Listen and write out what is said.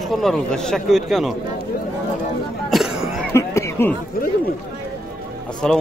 Qo'chqorlarimizda shakka o'tgan u. Assalomu.